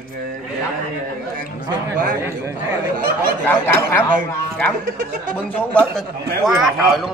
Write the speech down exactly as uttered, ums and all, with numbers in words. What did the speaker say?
Cảm cảm cảm cảm bưng xuống bớt quá trời luôn.